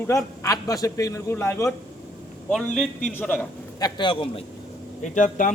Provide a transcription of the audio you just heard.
গরুটার 8 মাসের প্রেগনেন্ট গরু লাইভ অনলি 300 টাকা, 1 টাকা কম নাই। এটার দাম।